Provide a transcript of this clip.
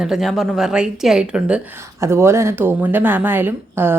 കേട്ടോ. ഞാൻ പറഞ്ഞു വെറൈറ്റി ആയിട്ടുണ്ട്. അതുപോലെ തന്നെ തോമുവിന്റെ മാമായാലും.